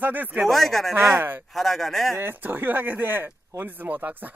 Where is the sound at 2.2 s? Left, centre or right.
Right.